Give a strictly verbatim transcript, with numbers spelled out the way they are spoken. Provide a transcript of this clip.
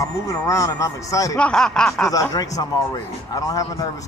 I'm moving around and I'm excited because I drank some already. I don't have a nervous.